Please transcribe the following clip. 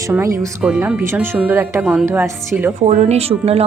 সময় ইউজ করলাম, ভীষণ সুন্দর একটা গন্ধ আসছিল। ফোড়নে শুকনো।